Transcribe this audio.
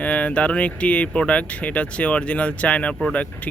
দারুণ একটি এই প্রোডাক্ট, এটা হচ্ছে original China product.